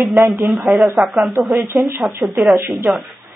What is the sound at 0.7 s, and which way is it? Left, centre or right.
Speech, centre.